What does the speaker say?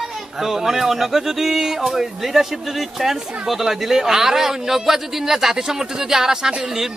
To one oinno uggwá zodi leadership zodi change bodolai dile, añára oinno uggwá zodi endilla zatisonghottú zodi añára cánti